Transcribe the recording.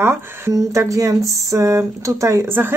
Tak więc tutaj zachęcam.